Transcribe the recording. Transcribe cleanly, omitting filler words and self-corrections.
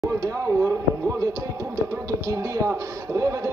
Gol de aur, un gol de 3 puncte pentru Chindia. Revedem.